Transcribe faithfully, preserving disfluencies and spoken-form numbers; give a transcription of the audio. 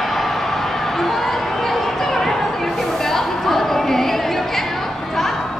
이번엔 그러면 이쪽을 보면서 이렇게 해볼까요? 이쪽, 오케이. 이렇게. 자.